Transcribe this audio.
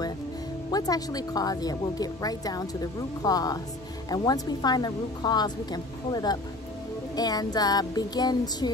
With what's actually causing it. We'll get right down to the root cause. And once we find the root cause, we can pull it up and begin to